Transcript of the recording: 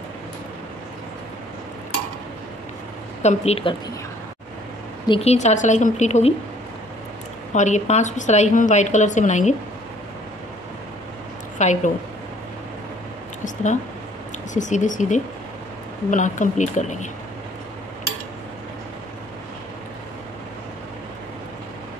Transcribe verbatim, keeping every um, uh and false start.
Complete कर देंगे। देखिए चार सिलाई कंप्लीट होगी और ये पांचवी सिलाई हम वाइट कलर से बनाएंगे, फाइव रो। इस तरह इसे सीधे सीधे बना कंप्लीट कर लेंगे।